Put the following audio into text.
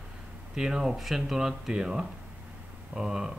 තියෙන ඔප්ෂන් තුනක් තියෙනවා.